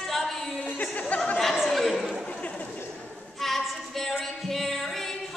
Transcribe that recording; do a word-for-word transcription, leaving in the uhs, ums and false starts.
W's. That's you. Had such very caring.